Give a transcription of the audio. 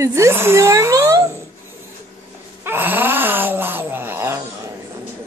Is this normal?